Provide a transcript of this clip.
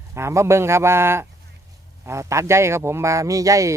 มาเบิ่งครับว่า ตัดใยครับผมว่ามีใย